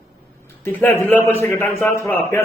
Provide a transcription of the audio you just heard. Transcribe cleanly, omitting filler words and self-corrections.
तिथल्या जिल्हा परिषद गटांचा थोडा अभ्यास.